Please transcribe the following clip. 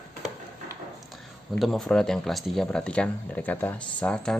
Untuk mufradat yang kelas 3, perhatikan dari kata sakan.